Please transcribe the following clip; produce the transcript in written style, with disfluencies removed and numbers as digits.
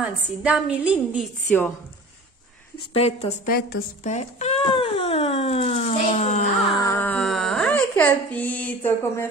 Anzi, dammi l'indizio. Aspetta, aspetta, aspetta. Ah, hai capito come